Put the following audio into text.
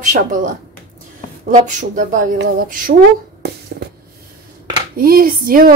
Лапша была. Лапшу добавила, лапшу. И сделала.